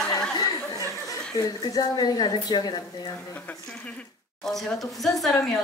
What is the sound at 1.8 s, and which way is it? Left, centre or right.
A woman's voice, left.